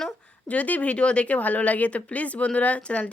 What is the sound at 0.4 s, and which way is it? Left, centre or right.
Speech, left.